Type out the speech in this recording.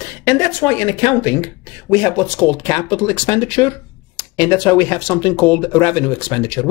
And that's why in accounting, we have what's called capital expenditure, and that's why we have something called revenue expenditure.